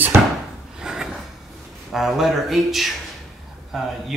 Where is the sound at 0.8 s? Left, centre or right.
Centre.